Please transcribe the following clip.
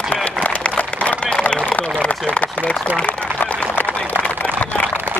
Dodatkowa dla ciebie koszuleczka.